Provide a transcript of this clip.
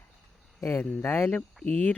എന്തായാലും ഈ